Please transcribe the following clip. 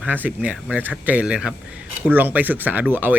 50 เนี่ยมันจะชัดเจนเลยครับ คุณลองไปศึกษาดูเอา